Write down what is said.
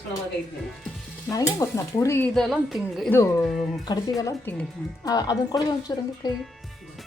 ನನಗೆ ಗೊತ್ತು, ನಾ ಪೂರಿ ಇದೆಲ್ಲ ತಿಂಗ್, ಇದು ಕಡ್ಬಿಗೆಲ್ಲ ತಿಂಗಿದ್ದು. ಅದನ್ನು ಕೊಡುವ ಒಂಚೂರು ಹಂಗೆ ಕೈಗೆ.